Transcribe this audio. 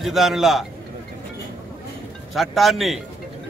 రాజధానుల చట్టాన్ని